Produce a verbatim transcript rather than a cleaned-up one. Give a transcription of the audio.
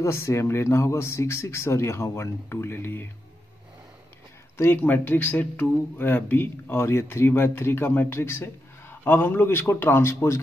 Same लेना होगा, six six और यहाँ वन टू ले लिए। तो एक मैट्रिक्स है टू बी और ये three by three का मैट्रिक्स है। अब हम लोग इसको ट्रांसपोज।